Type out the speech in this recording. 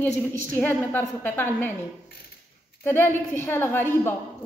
يجب الاجتهاد من طرف القطاع المعني. كذلك في حالة غريبة.